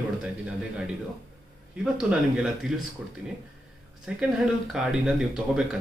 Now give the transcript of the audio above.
ನೋಡ್ತಾ ಇದ್ದೀನಿ ಅದೇ ಗಾಡಿದು. ಇವತ್ತು ನಾನು ನಿಮಗೆಲ್ಲ ತಿಳಿಸ್ಕೊಡ್ತೀನಿ, ಸೆಕೆಂಡ್ ಹ್ಯಾಂಡಲ್ ಗಾಡಿನ ನೀವು ತೊಗೋಬೇಕಂದ್ರೆ.